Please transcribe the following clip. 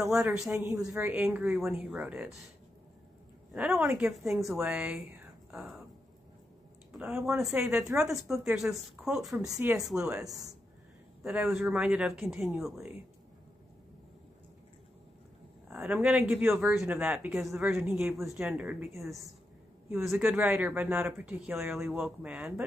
A letter saying he was very angry when he wrote it. And I don't want to give things away, but I want to say that throughout this book there's this quote from C.S. Lewis that I was reminded of continually. And I'm going to give you a version of that because the version he gave was gendered, because he was a good writer but not a particularly woke man. But